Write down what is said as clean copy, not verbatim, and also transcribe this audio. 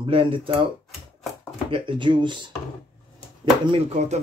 Blend it out, get the juice, get the milk out of